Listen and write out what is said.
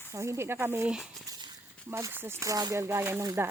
So, hindi na kami mag-struggle gaya nung dati.